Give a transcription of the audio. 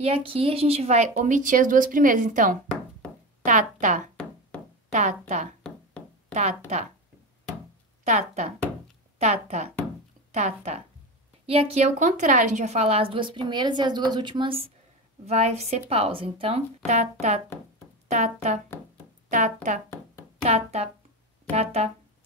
E aqui a gente vai omitir as duas primeiras. Então, tata, tata, tata, tata, tata, tata. E aqui é o contrário, a gente vai falar as duas primeiras e as duas últimas vai ser pausa. Então, tata, tata, tata, tata, tata.